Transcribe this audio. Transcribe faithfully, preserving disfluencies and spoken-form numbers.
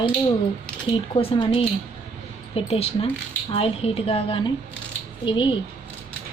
Oil heat కోసం అని పెట్టేసిన. ఆయిల్ హీట్ కాగానే ఇవి.